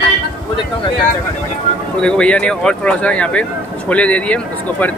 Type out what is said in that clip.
वो देखता हूँ कैसा लगता है खाने में। तो देखो भैया ने और थोड़ा सा यहाँ पे छोले दे दिए, उसके ऊपर।